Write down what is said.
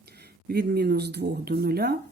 Від мінус 2 до 0.